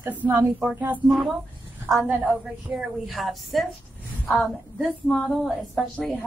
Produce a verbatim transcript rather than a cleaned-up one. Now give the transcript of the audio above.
The tsunami forecast model. And then over here we have SIFT. Um, this model especially.